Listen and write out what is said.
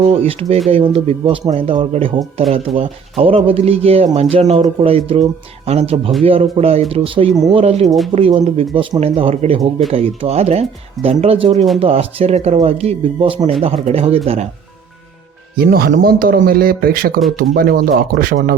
ಇಷ್ಟು ಬೇಗ ಈ ಒಂದು ಬಿಗ್ ಬಾಸ್ ಮನೆಯಿಂದ ಹೊರಗಡೆ ಹೋಗ್ತಾರೆ ಅಥವಾ ಅವರ ಬದಲಿಗೆ ಮಂಜಣ್ಣ ಅವರು ಕೂಡ ಇದ್ದರು, ಆನಂತರ ಭವ್ಯ ಅವರು ಕೂಡ ಇದ್ದರು. ಸೊ ಈ ಮೂವರಲ್ಲಿ ಒಬ್ಬರು ಈ ಒಂದು ಬಿಗ್ ಬಾಸ್ ಮನೆಯಿಂದ ಹೊರಗಡೆ ಹೋಗಬೇಕಾಗಿತ್ತು. ಆದರೆ ಧನರಾಜ್ ಅವರು ಈ ಒಂದು ಆಶ್ಚರ್ಯಕರವಾಗಿ ಬಿಗ್ ಬಾಸ್ ಮನೆಯಿಂದ ಹೊರಗಡೆ ಹೋಗಿದ್ದಾರೆ. ಇನ್ನು ಹನುಮಂತ್ ಅವರ ಮೇಲೆ ಪ್ರೇಕ್ಷಕರು ತುಂಬಾ ಒಂದು ಆಕ್ರೋಶವನ್ನು.